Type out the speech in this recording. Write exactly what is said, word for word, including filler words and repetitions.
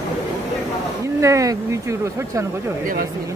인내 위주로 설치하는 거죠? 네, 맞습니다.